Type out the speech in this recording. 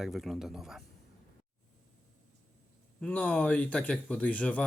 Tak wygląda nowa. No i tak jak podejrzewałem,